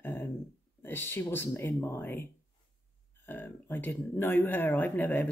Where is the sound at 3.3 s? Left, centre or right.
Left.